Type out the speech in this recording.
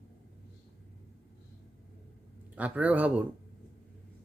আপনারা ভাবুন।